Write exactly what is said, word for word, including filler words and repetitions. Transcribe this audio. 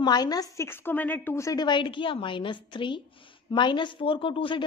Minus six को मैंने to से डिवाइड किया, minus three, minus four को टू से।